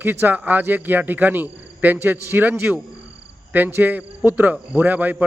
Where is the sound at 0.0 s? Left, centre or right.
Right.